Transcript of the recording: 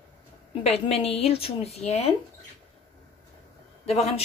من بعد ما نيلته مزيان دابا.